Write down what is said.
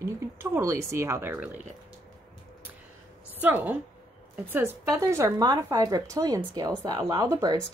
And you can totally see how they're related. So it says feathers are modified reptilian scales that allow the birds